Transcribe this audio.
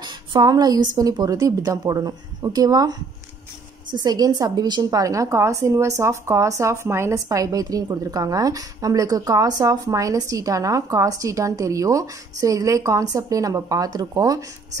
Formula use பண்ணி போடுறது இப்படி தான் போடணும். ஓகேவா? So second subdivision பாருங்கள். Cos inverse of cos of minus pi by 3ன்னு கொடுத்துருக்காங்க. நம்மளுக்கு cos of minus டீட்டானா cos டீட்டான்னு தெரியும். ஸோ இதிலே கான்செப்ட்லேயே நம்ம பார்த்துருக்கோம்.